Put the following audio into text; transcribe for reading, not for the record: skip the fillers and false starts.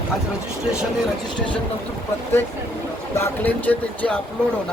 आज रजिस्ट्रेशन आहे. रजिस्ट्रेशन नंतर प्रत्येक दाखल्यांचे त्यांचे अपलोड होणार.